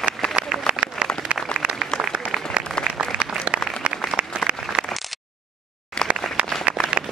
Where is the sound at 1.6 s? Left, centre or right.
Right.